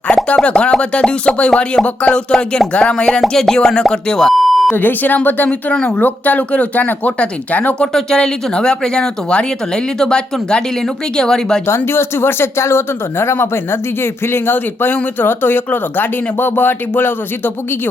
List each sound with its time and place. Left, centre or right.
0.1 s plop: left
0.4 s speech: left
4.4 s beep: centre
4.7 s speech: left
7.9 s speech: centre
11.9 s speech: left